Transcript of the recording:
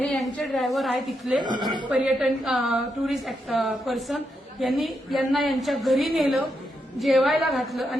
हे यांचे ड्रायव्हर आहेत इथले पर्यटन टुरिस्ट पर्सन. यांनी यांना यांच्या घरी नेलं, जेवायला घातलं आणि.